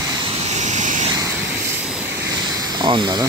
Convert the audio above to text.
Onların.